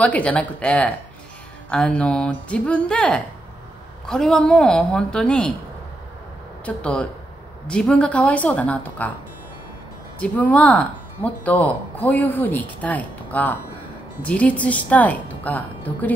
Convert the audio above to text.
わけじゃなくて、自分で、これはもう本当に、ちょっと自分がかわいそうだなとか、自分はもっとこういう風に生きたいとか、自立したいとか、独立。